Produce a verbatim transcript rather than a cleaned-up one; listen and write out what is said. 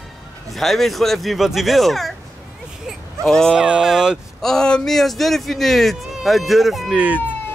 Hij weet gewoon even niet wat hij wil. Oh, oh, Mias durf je niet. Hij durft niet.